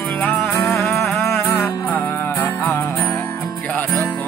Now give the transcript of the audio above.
lie. I've got up.